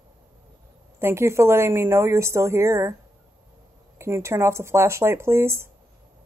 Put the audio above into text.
Thank you for letting me know you're still here. Can you turn off the flashlight, please?